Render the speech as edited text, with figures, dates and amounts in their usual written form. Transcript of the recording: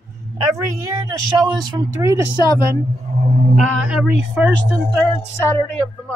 Every year, the show is from 3 to 7, every first and third Saturday of the month.